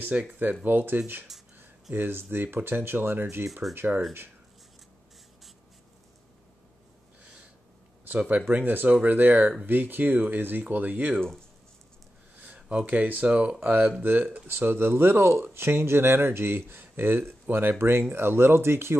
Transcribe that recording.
That voltage is the potential energy per charge. So if I bring this over there, VQ is equal to U. Okay, so the little change in energy is when I bring a little dQ.